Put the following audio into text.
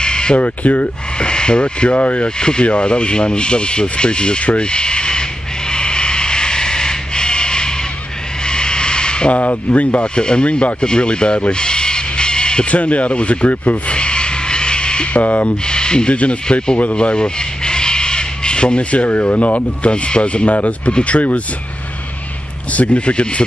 Araucaria cookii, that was the name, that was the species of tree. Ringbarked it, and ringbarked it really badly. It turned out it was a group of indigenous people, whether they were from this area or not, I don't suppose it matters, but the tree was significant to